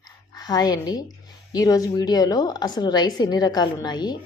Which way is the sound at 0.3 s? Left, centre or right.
Centre.